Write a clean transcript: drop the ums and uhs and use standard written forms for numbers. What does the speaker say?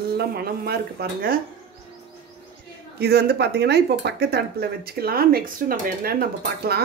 நல்லா மணமாக இருக்குது பாருங்கள். இது வந்து பார்த்திங்கன்னா இப்போ பக்கத்து அடுப்பில் வச்சுக்கலாம். நெக்ஸ்ட்டு நம்ம என்னன்னு நம்ம பார்க்கலாம்.